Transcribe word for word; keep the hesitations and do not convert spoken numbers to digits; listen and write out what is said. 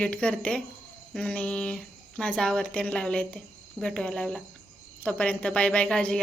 Edit करते आणि माझं आवरते आणि लावलं येते. भेटूया लाईव्हला. तोपर्यंत बाय बाय, काळजी घ्या.